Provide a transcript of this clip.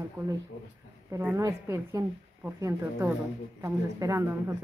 El colegio, pero no es el 100% todo, estamos esperando nosotros.